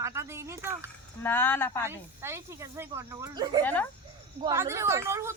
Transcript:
পাটা দেইনি তো? না না, পা দে। তাই ঠিক আছে ভাই, গন্ডগোল। কেন? পা দিলে গন্ডগোল।